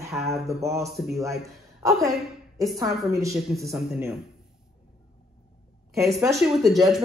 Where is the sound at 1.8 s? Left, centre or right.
Centre.